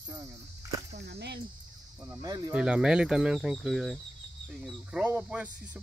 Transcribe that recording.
Con la Meli. Con la Meli. Y la Meli también está incluida ahí. En el robo, pues, sí se.